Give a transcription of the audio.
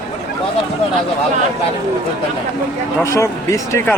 দর্শক, বৃষ্টির কারণে।